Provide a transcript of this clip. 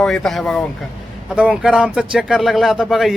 येत आहे बघा ओंकार. आता ओंकार हा आमचा चेक करायला लागला. आता बघा.